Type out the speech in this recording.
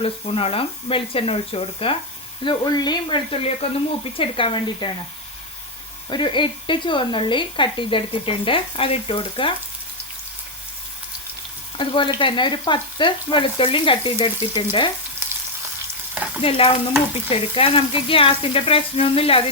സ്പൂണോളം വെളിച്ചെണ്ണ ഒഴിച്ചു കൊടുക്കുക. ഇത് ഉള്ളിയും വെളുത്തുള്ളിയൊക്കെ ഒന്ന് മൂപ്പിച്ചെടുക്കാൻ വേണ്ടിയിട്ടാണ്. ഒരു 8 ചുവന്നുള്ളി കട്ട് ചെയ്തെടുത്തിട്ടുണ്ട്, അതിട്ട് കൊടുക്കുക. അതുപോലെ തന്നെ ഒരു 10 വെളുത്തുള്ളിയും കട്ട് ചെയ്തെടുത്തിട്ടുണ്ട്. ഇതെല്ലാം ഒന്ന് മൂപ്പിച്ചെടുക്കുക. നമുക്ക് ഗ്യാസിന്റെ പ്രശ്നമൊന്നുമില്ലാതെ.